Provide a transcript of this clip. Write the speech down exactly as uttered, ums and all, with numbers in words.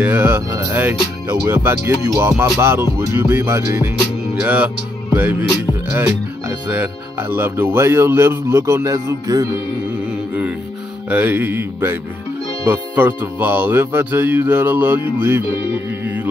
Yeah, hey, yo, if I give you all my bottles, would you be my genie? Yeah, baby, hey, I said, I love the way your lips look on that zucchini. Hey, baby. But first of all, if I tell you that I love you, leave me.